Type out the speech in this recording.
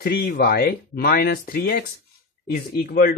3y minus 3x is equal.